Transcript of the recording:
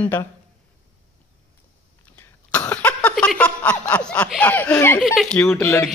Cute लड़की।